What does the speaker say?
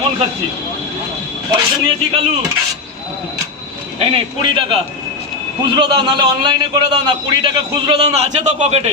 কেমন খাচ্ছি? পয়সা নিয়েছি কালু, এই নে 20 টাকা খুচরো দাও, নাহলে অনলাইনে করে দাও না। 20 টাকা খুচরো দাও না, আছে তো পকেটে।